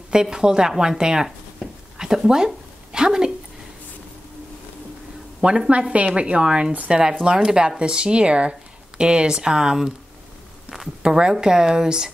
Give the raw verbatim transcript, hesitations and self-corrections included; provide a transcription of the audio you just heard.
They pulled out one thing. I, I thought, what? How many? One of my favorite yarns that I've learned about this year is um, Berroco's.